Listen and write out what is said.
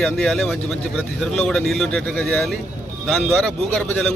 అందియాలి. మంచి మంచి ప్రతి చెరువులో కూడా నీళ్లు ఉండేట్టుగా చేయాలి. దాని ద్వారా భూగర్భ జలం.